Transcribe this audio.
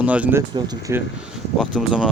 Onun haricinde Türkiye baktığımız zaman.